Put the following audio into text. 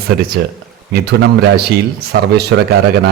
അനുസരിച്ച് മിഥുനം രാശിയിൽ സർവേശ്വരകാരകനായ.